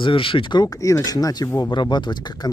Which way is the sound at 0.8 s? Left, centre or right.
Left.